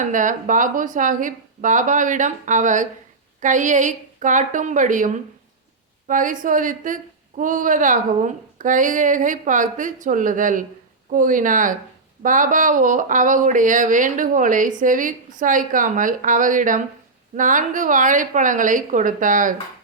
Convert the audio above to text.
வந்த பாபு சாஹிப் பாபாவிடம் அவர் கையை காட்டும்படியும் பரிசோதித்து கூறுவதாகவும் கைரேகை பார்த்து சொல்லுதல் கூறினார். பாபாவோ அவருடைய வேண்டுகோளை செவி சாய்க்காமல் அவரிடம் 4 வாழைப்பழங்களை கொடுத்தார்.